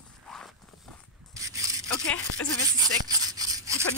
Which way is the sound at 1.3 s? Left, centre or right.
Centre.